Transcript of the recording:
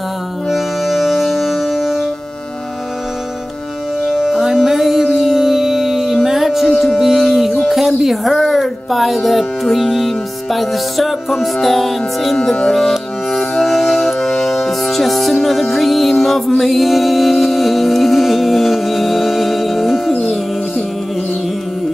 I may be imagined to be who can be heard by the dreams, by the circumstance in the dreams. It's just another dream of me.